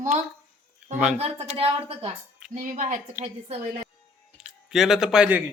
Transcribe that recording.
मग तुम्हाला घरचं कधी आवडतं का? नेहमी बाहेरचं खायची सवय लागली. केलं तर पाहिजे की.